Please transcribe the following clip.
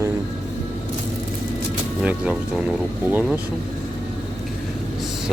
Ну, як завжди, воно рукула наша.